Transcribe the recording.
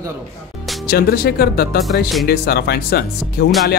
Chandrashekhar Dattatray Shende Saraf and sons घेऊन आले.